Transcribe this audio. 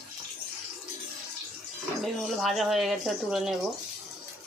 বেগুনগুলো ভাজা হয়ে গেছে, তুলে নেব।